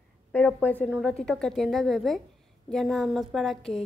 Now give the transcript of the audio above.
Pero pues en un ratito que atienda al bebé, ya nada más para que